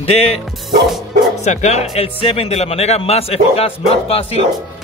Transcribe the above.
De sacar el semen de la manera más eficaz, más fácil.